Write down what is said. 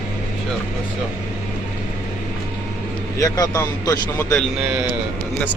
Щас, ось. Яка там точно модель, не.